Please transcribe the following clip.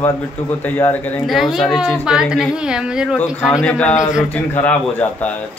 बाद बिट्टू को तैयार करेंगे और सारी चीज़ करेंगे। नहीं है, मुझे रोटी तो खाने का रूटीन खराब हो जाता है।